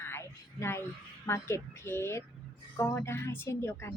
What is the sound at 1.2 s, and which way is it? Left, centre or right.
Speech, left.